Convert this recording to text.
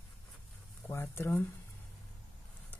4.